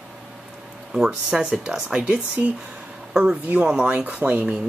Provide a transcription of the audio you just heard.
Or it says it does. I did see a review online claiming